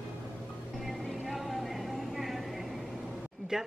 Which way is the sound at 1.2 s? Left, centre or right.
Centre.